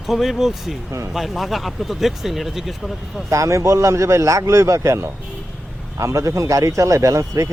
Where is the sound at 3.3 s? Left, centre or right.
Right.